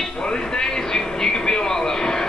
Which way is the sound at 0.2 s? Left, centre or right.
Left.